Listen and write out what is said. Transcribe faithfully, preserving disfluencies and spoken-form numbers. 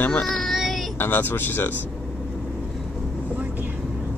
Camera, and that's what she says.